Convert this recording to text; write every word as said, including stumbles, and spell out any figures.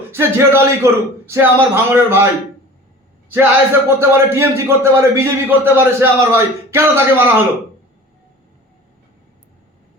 সে যে দলই করুক, সে আমার ভাঙড়ের ভাই। সে আইএসএফ করতে পারে, টিএমসি করতে পারে, বিজেপি করতে পারে, সে আমার ভাই। কেন তাকে মারা হলো?